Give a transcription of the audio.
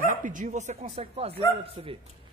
Rapidinho você consegue fazer, olha pra você ver.